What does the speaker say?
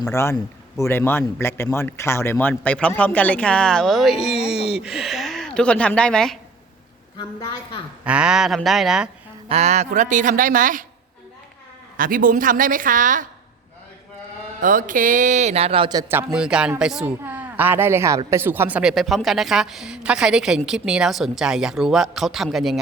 Emerald Blue Diamond Black Diamond Crown Diamond ไปพร้อม ๆ กันเลยค่ะเฮ้ยทุกคนทำได้ไหม ทำได้ค่ะ ทำได้นะคุณรตีทำได้ไหมพี่บุ๋มทำได้ไหมคะ โอเคนะเราจะจับมือกันไปสู่ได้เลยค่ะ ไปสู่ความสำเร็จไปพร้อมกันนะคะ ถ้าใครได้เห็นคลิปนี้แล้วสนใจอยากรู้ว่าเขาทำกันยังไง